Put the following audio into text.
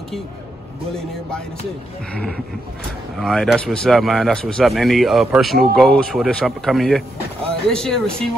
Keep bullying everybody in the city. All right, that's what's up, man. That's what's up. Any personal goals for this upcoming year? This year, receiver.